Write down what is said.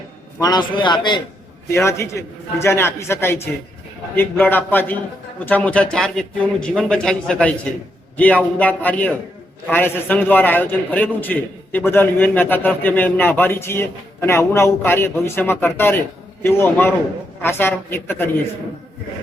માણસોએ આપે તેનાથી જ બીજાને આપી શકાય છે. એક બ્લડ આપવાથી ઓછામાં ઓછા ચાર વ્યક્તિઓનું જીવન બચાવી શકાય છે. જે આ ઉમદા કાર્ય આરએસએસ સંઘ દ્વારા આયોજન કરેલું છે તે બદલ યુએન મહેતા તરફથી અમે એમના આભારી છીએ અને આવું ને આવું કાર્ય ભવિષ્યમાં કરતા રહે તેવો અમારો આશા વ્યક્ત કરીએ છીએ.